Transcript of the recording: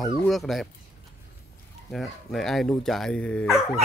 Hũ rất đẹp. Đó, này ai nuôi trại thì.